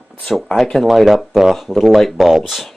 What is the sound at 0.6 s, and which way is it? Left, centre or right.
Speech, centre.